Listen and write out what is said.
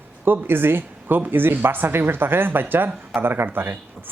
খুব ইজি, খুব easy. Birth certificate থাকে বাচ্চার, আধার কার্ড থাকে।